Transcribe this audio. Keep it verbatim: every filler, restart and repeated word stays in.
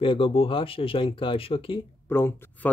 Pego a borracha, já encaixo aqui, pronto.